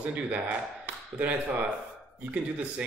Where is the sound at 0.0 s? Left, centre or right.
Right.